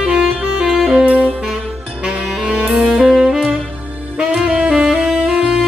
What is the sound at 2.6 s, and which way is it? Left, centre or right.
Music, right.